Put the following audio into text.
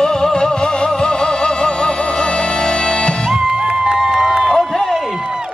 OK。